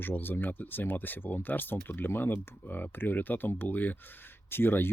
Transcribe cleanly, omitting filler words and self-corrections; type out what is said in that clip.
Займатися волонтерством, то для мене б пріоритетом були ті райони.